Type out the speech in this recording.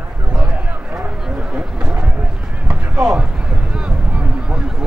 Oh.